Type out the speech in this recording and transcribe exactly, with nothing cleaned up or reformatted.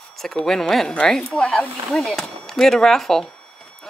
It's like a win-win, right? Well, how did you win it? We had a raffle.